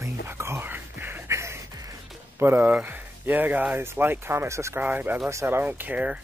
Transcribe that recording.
Clean my car. But yeah, guys, like, comment, subscribe. As I said, I don't care.